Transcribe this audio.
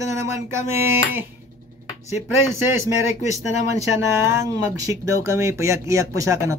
Na naman kami. Si Princess, may request na naman siya ng mag-shake daw kami. Paiyak-iyak pa siya.